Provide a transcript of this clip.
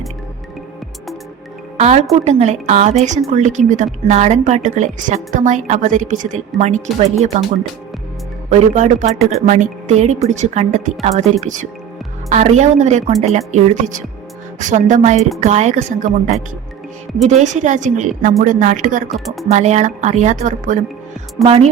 ആൾക്കൂട്ടങ്ങളെ ആവേശം കൊള്ളിക്കും വിധം നാടൻ പാട്ടുകളെ ശക്തമായി അവതരിപ്പിച്ചതിൽ മണിക്ക് വലിയ പങ്കുണ്ട്. ഒരുപാട് പാട്ടുകൾ മണി തേടിപ്പിടിച്ചു കണ്ടെത്തി അവതരിപ്പിച്ചു. അറിയാവുന്നവരെ കൊണ്ടെല്ലാം എഴുതിച്ചു. സ്വന്തമായൊരു ഗായക സംഘമുണ്ടാക്കി. വിദേശ രാജ്യങ്ങളിൽ നമ്മുടെ നാട്ടുകാർക്കൊപ്പം മലയാളം അറിയാത്തവർ പോലും മണി.